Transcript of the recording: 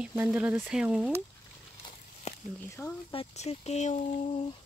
만들어 드세요. 여기서 마칠게요.